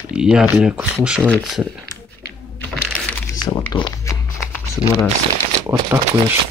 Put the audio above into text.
Ja bih rekao slušalice, samo to se mora da se otpakuješ.